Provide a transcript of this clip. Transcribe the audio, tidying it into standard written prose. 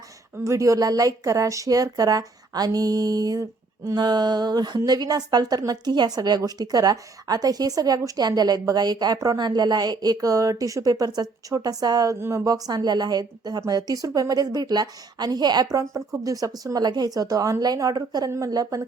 व्हिडिओला लाईक करा, शेअर करा आणि नवीन असताल तर नक्की ह्या सगळ्या गोष्टी करा. आता हे सगळ्या गोष्टी आणलेल्या आहेत बघा. एक ॲप्रॉन आणलेला आहे, एक टिश्यू पेपरचा छोटासा बॉक्स आणलेला आहे, त्यामध्ये 30 रुपयामध्येच भेटला. आणि हे ॲप्रॉन पण खूप दिवसापासून मला घ्यायचं होतं. ऑनलाईन ऑर्डर करेन म्हणलं पण.